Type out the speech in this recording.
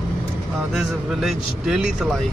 There's a village, Daily Talai.